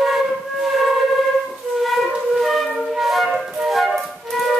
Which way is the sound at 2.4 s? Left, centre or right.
Centre.